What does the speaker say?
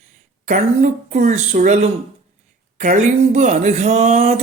கண்ணுக்குள் சுழலும் களிம்பு அணுகாத.